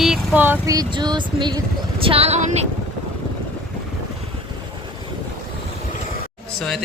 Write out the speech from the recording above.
Tea, coffee, juice, milk చాలా ఉన్నాయి. So అయితే.